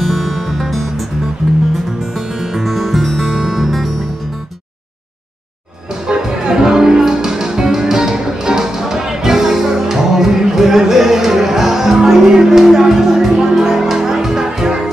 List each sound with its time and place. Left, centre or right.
0.0 s music: centre
1.5 s music: centre
3.3 s music: centre
6.0 s music: right